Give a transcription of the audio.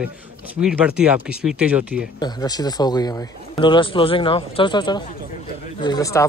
Speed बढ़ती है आपकी, स्पीड तेज होती है। रस्सी तो सो गई है भाई। Gondolas closing now. चलो चलो चलो। स्टाफ।